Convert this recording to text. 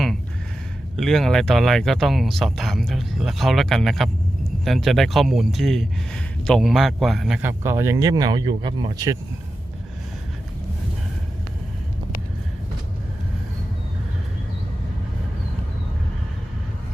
เรื่องอะไรต่ออะไรก็ต้องสอบถามเขาแล้วกันนะครับ นั้นจะได้ข้อมูลที่ ตรงมากกว่านะครับ ก็ยังเงียบเหงาอยู่ครับหมอชิด